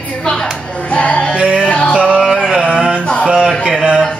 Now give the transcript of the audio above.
It's fuck it up.